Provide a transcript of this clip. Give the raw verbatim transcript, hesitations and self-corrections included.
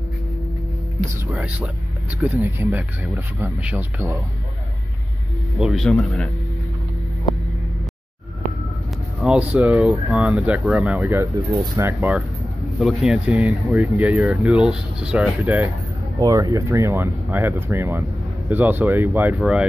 This is where I slept. It's a good thing I came back because I would have forgotten Michelle's pillow. We'll resume in a minute. Also on the deck where I'm at, we got this little snack bar, little canteen where you can get your noodles to start off your day, or your three in one. I had the three in one. There's also a wide variety.